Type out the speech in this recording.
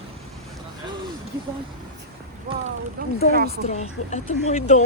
Вау, дом, Дом страху. Это мой дом.